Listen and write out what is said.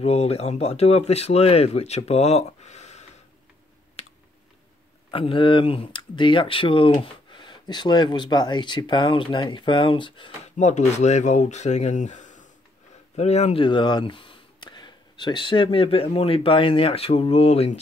Roll it on. But I do have this lathe which I bought, and this lathe was about £80, £90. Modeller's lathe, old thing, and very handy though. And so it saved me a bit of money buying the actual rolling